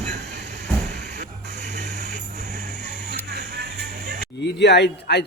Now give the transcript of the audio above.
ही जी आयज.